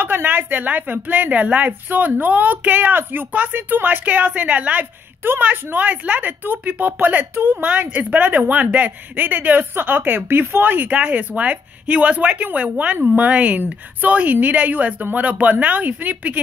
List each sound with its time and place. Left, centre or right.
0.0 s speech: right